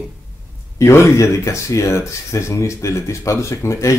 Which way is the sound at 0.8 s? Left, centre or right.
Left.